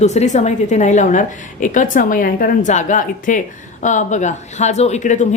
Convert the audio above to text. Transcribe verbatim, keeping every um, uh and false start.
दुसरी समई तिथे नाही लावणार, एकच समई आहे, कारण जागा इथे अ, बघा, हा जो इकडे तुम्ही.